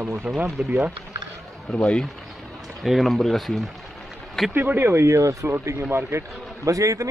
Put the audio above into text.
मौसम है बढ़िया। और भाई एक नंबर का सीन, कितनी बढ़िया भाई ये फ्लोटिंग मार्केट। बस ये इतनी।